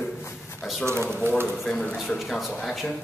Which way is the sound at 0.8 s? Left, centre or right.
Right.